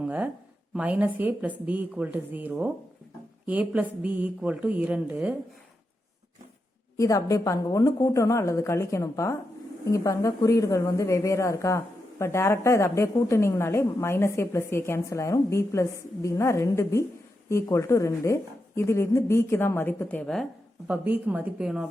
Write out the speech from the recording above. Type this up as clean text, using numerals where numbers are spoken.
Minus a plus b equal to 0, a plus b equal to 2. இது அப்படியே பாருங்க, ஒன்று கூட்டணும் அல்லது கழிக்கணும்ப்பா. இங்கே பாருங்க, குறியீடுகள் வந்து வெவ்வேறாக இருக்கா? இப்போ டேரெக்டாக இதை அப்படியே கூட்டுனீங்கனாலே minus a plus a cancel ஆயிரும். பி ப்ளஸ் பின்னா ரெண்டு B equal to 2. இதிலிருந்து பிக்கு தான் மதிப்பு தேவை. அப்போ பிக்கு மதிப்பு வேணும்.